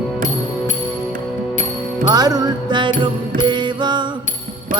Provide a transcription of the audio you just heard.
அருள் தரும் தேவா.